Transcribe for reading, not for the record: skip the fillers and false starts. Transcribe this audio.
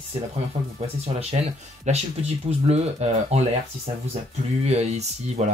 Si c'est la première fois que vous passez sur la chaîne, lâchez le petit pouce bleu en l'air si ça vous a plu ici, voilà.